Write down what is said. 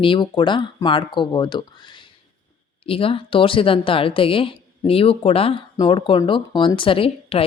ನೀವು ಕೂಡ ಮಾಡ್ಕೋಬೋದು. ಈಗ ತೋರಿಸಿದಂಥ ಅಳತೆಗೆ ನೀವು ಕೂಡ ನೋಡಿಕೊಂಡು ಒಂದ್ಸರಿ ಟ್ರೈ.